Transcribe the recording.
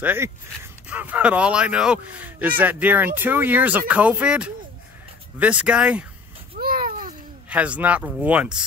Say. But all I know is that during 2 years of COVID, this guy has not once.